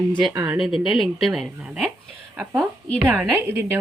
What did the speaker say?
5 ആണ് ഇതിന്റെ ലെങ്ത്ത് വരുന്നത്. അപ്പോൾ ഇതാണ് ഇതിന്റെ.